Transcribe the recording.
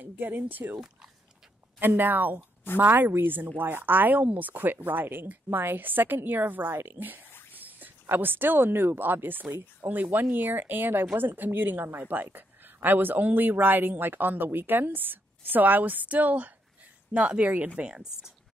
Get into. And now, my reason why I almost quit riding, my second year of riding. I was still a noob, obviously, only 1 year, and I wasn't commuting on my bike. I was only riding like on the weekends, so I was still not very advanced.